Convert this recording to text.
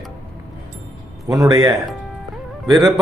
உன்னுடைய விருப்ப.